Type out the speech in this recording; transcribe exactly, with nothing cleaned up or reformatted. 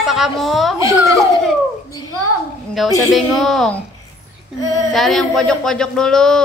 Apa kamu? Bingung. Nggak usah bingung. Cari yang pojok-pojok dulu.